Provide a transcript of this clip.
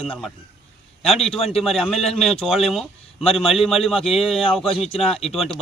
అనమాట. ఏమంటే ఇటువంటి మరి ఎమ్మెల్యేని మేము చూడలేము. మరి మళ్ళీ మళ్ళీ మాకు ఏ అవకాశం ఇచ్చినా ఇటువంటి.